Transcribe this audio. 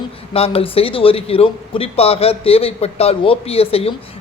நாங்கள் செய்து வருகிறோம். குறிப்பாக தேவைப்பட்டால் ஓபிஎஸ்ஸையும்.